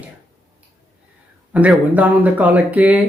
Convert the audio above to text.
ಅಂದರೆ ಒಂದಾನೊಂದು ಕಾಲಕ್ಕೆ.